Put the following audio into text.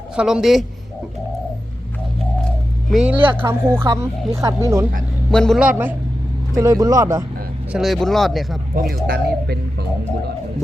คารมดี มีเรียกคำคูคำมีขัดมีหนุน เหมือนบุญรอดไหมเฉลยบุญรอดเหรอเฉลยบุญรอดเนี่ยครับ พวกริวตันนี่เป็นของบุญรอด.